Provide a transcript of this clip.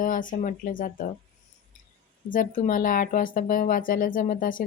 असं म्हटलं जातं. जर तुम्हाला 8 वाजता वाचायला जमत असेल.